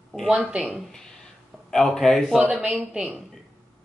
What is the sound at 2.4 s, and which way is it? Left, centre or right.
Speech, right.